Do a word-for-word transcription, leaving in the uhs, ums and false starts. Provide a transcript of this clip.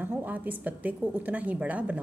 हो आप इस पत्ते को उतना ही बड़ा बना।